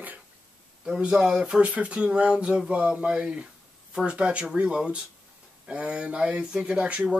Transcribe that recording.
That was the first 15 rounds of my first batch of reloads, and I think it actually worked.